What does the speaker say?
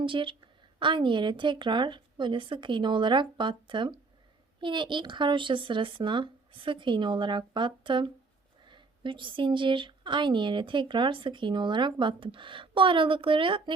Zincir, aynı yere tekrar böyle sık iğne olarak battım. Yine ilk haroşa sırasına sık iğne olarak battım. 3 zincir, aynı yere tekrar sık iğne olarak battım. Bu aralıkları ne